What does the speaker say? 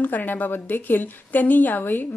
करण्याबाबत देखील त्यांनी यावेळी.